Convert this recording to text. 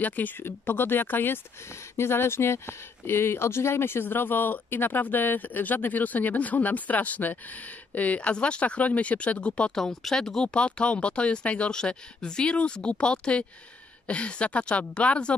Jakiejś pogody, jaka jest, niezależnie, odżywiajmy się zdrowo i naprawdę żadne wirusy nie będą nam straszne. A zwłaszcza chrońmy się przed głupotą, bo to jest najgorsze. Wirus głupoty zatacza bardzo,